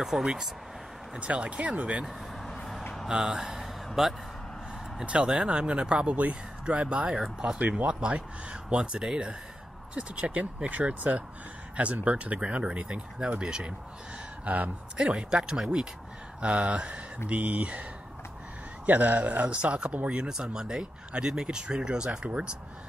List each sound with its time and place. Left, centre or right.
0.0 s speech: centre
1.2 s speech: right
2.4 s vehicle: centre
3.1 s speech: centre
5.0 s speech: right
7.1 s speech: centre
7.5 s speech: right
14.4 s speech: right
15.0 s speech: centre
18.9 s speech: right